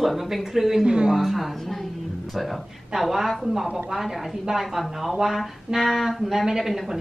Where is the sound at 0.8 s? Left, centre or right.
Right.